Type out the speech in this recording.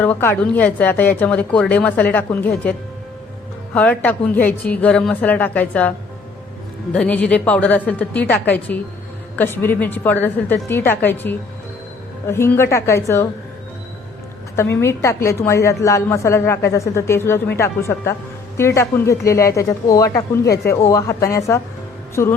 सर्व काढून घ्यायचं आहे. आता याच्यामध्ये कोरडे मसाले टाकून घ्यायचे आहेत. हळद टाकून घ्यायची, गरम मसाला टाकायचा, धने जिरे पावडर असेल तर ती टाकायची, काश्मीरी मिरची पावडर असेल तर ती टाकायची, हिंग टाकायचं. आता मी मीठ टाकले, तुम्हाला यात लाल मसाला टाकायचा असेल तर ते सुद्धा तुम्ही टाकू शकता. तीळ टाकून घेतलेले आहे, त्याच्यात ओवा टाकून घ्यायचा आहे. ओवा हाताने असा चुरून.